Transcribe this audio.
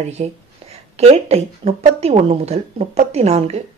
கேட்டை 31 முதல் 34.